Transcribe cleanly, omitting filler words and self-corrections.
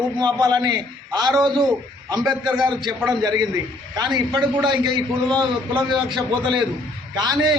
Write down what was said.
రూపుమాపాలని ఆ రోజు అంబేద్కర్ గారు చెప్పడం జరిగింది. కానీ ఇప్పటికి కూడా ఇంకా ఈ కుల వివక్ష పోతలేదు. కానీ